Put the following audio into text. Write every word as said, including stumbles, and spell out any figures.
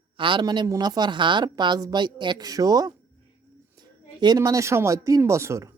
আর মানে মুনাফার হার পাঁচ বাই একশো, এন মানে সময় তিন বছর।